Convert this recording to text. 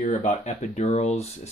About epidurals.